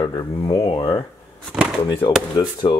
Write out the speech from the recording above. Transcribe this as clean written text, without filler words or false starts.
Ordered more. Don't need to open this till